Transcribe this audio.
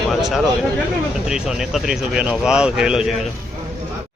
માલ સારો છે. 3631 રૂપિયાનો ભાવ થયેલો છે મિત્રો.